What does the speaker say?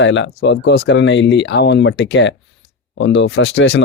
ಇಲ್ಲ. ಸೊ ಅದಕ್ಕೋಸ್ಕರನೇ ಇಲ್ಲಿ ಆ ಒಂದು ಮಟ್ಟಕ್ಕೆ ಒಂದು ಫ್ರಸ್ಟ್ರೇಷನ್.